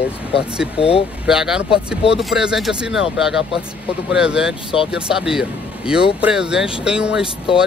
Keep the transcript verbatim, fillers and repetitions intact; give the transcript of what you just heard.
Participou. P H não participou do presente assim não. P H participou do presente, só que ele sabia. E o presente tem uma história.